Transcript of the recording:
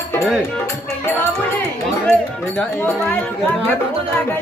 कैले बाबूजी मोबाइल उठा के फोन।